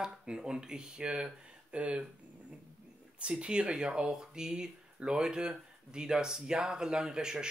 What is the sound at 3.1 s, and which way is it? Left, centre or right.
Speech, right.